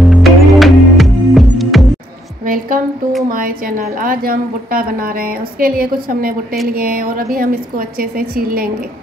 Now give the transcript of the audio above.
Welcome to my channel. आज हम भुट्टा बना रहे हैं, उसके लिए कुछ हमने भुट्टे लिए हैं और अभी हम इसको अच्छे से छील लेंगे।